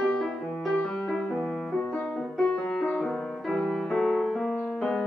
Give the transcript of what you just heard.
(no speech)